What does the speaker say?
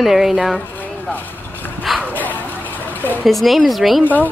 It right now. His name is Rainbow.